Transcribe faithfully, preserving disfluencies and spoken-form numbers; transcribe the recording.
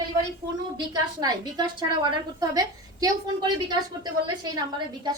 Delivery, কোনো বিকাশ নাই, বিকাশ ছাড়া অর্ডার করতে হবে। কেউ ফোন করে বিকাশ করতে বললে সেই নাম্বারে বিকাশ।